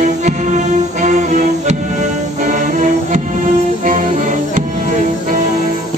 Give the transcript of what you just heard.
(no speech)